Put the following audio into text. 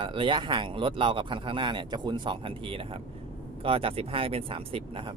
ระยะห่างรถเรากับคันข้างหน้าเนี่ยจะคูณ 2 ทันทีนะครับ ก็จาก 15 เป็น 30 นะครับ